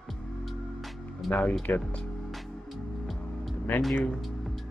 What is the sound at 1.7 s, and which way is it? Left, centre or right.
Speech, left.